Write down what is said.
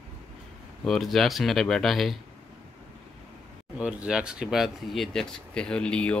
और जैक्स मेरा बेटा है। और जैक्स के बाद ये देख सकते हो लियो।